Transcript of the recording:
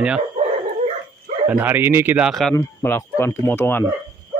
Dan hari ini kita akan melakukan pemotongan.